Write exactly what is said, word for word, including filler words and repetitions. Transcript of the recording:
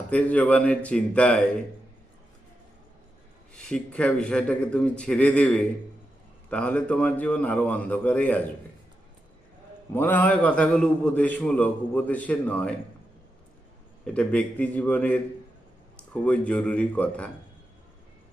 ভাতের জোগানের চিন্তায় শিক্ষা বিষয়টাকে তুমি ছেড়ে দেবে, তাহলে তোমার জীবন আরও অন্ধকারেই আসবে। মনে হয় কথাগুলো উপদেশমূলক, উপদেশের নয়, এটা ব্যক্তি জীবনের খুবই জরুরি কথা।